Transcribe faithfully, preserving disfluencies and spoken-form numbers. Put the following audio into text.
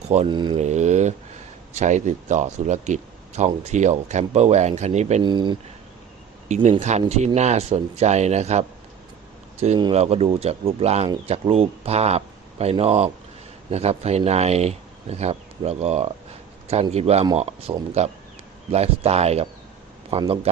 คนหรือ ใช้ติดต่อธุรกิจท่องเที่ยว camper van คันนี้เป็น อีกหนึ่งคันที่น่าสนใจนะครับ ซึ่งเราก็ดูจากรูปร่างจากรูปภาพภายนอก นะครับภายในนะครับแล้วก็ ท่านคิดว่าเหมาะสมกับ ไลฟ์สไตล์กับ ความต้องการ